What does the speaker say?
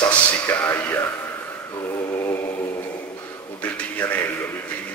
Sassicaia o del Tignanello, vini.